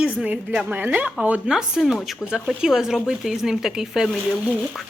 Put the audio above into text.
З них для мене, а одна синочку. Захотіла зробити із ним такий family look.